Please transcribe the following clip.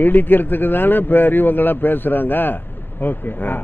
நீடிக்கிறதுக்கு தானே பெரியவங்களாம் பேசுறாங்க. ஓகே.